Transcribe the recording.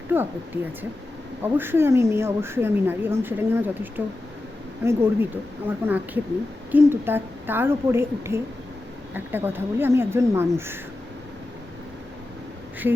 একটু আপত্তি আছে। অবশ্যই আমি মেয়ে, অবশ্যই আমি নারী এবং সেটা নিয়ে আমার যথেষ্ট আমি গর্বিত, আমার কোনো আক্ষেপ নেই। কিন্তু তার ওপরে উঠে একটা কথা বলি, আমি একজন মানুষ। সেই।